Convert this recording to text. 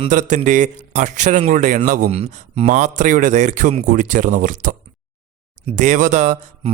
മന്ത്രത്തിന്റെ അക്ഷരങ്ങളുടെ എണ്ണവും മാത്രയുടെ ദൈർഘ്യവും കൂടി ചേർന്ന വൃത്തം. ദേവത.